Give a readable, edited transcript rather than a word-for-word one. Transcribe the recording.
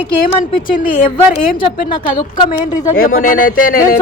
నీకు ఏమనిపించింది? ఎవరు ఏం చెప్పారు? నాకు అదొక్క మెయిన్ రీజన్. ఏమో, నేనైతే.